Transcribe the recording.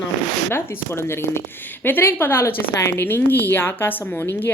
కింద తీసుకోవడం జరిగింది. వ్యతిరేక పదాలు వచ్చేసి రాయండి. నింగి ఆకాశము, నింగి.